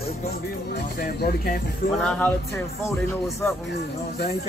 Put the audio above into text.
It's gonna be a movie. You know what I'm saying? Brody came from Florida. When I holler 10-4, they know what's up with me. You know what I'm saying? He